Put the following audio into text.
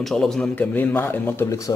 ان شاء الله بإذن الله مكملين مع ال multiplexer.